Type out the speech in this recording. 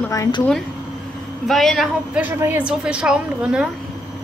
Reintun, weil in der Hauptwäsche war hier so viel Schaum drin.